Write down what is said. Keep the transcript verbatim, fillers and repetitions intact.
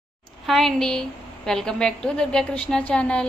Hi అండి, welcome back to Durga Krishna channel.